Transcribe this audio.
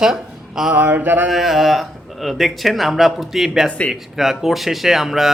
আর যারা দেখছেন, আমরা প্রতি ব্যাচে কোর্স শেষে আমরা